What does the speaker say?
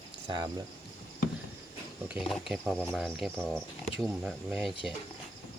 3แล้ว โอเคครับแค่พอประมาณแค่พอชุ่มฮะไม่ให้แฉะ